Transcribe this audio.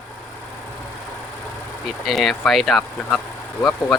ปิดแอร์ไฟดับนะครับ หรือว่าปก